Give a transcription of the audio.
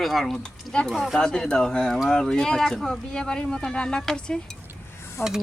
দেখো তাড়াতাড়ি দাও, হ্যাঁ আমার ইয়ে থাকছে না। দেখো বিয়ে বাড়ির মতন রান্না করছি।